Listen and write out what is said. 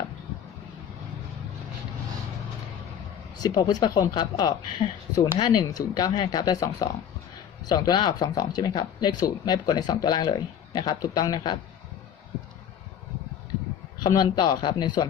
16 พฤษภาคมครับ ออก 051 095 ครับ และ 22 2 ตัวล่างออก 22 ใช่ไหมครับ เลข0ไม่ปรากฏใน 2 ตัวล่างเลยนะครับ ถูกต้องนะครับ คำนวณต่อครับในส่วน